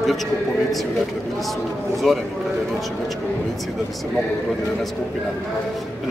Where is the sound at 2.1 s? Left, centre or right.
Centre.